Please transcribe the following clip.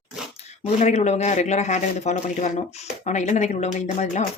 முதுநரைகள் உள்ளவங்க ரெகுலராக ஹேர் வந்து ஃபாலோ பண்ணிட்டு வரணும். ஆனால் இளநரைகள் உள்ளவங்க இந்த மாதிரிலாம்.